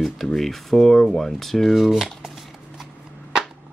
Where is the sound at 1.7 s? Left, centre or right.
Centre.